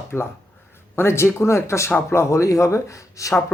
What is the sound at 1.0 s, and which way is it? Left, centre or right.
Speech, left.